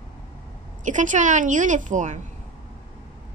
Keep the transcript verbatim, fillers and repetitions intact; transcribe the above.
You can turn on uniform.